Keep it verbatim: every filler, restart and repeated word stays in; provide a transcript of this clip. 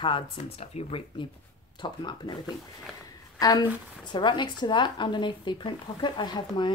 Cards and stuff. You, re you top them up and everything. Um, so right next to that, underneath the print pocket, I have my